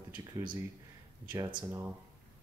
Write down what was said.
The jacuzzi, jets and all.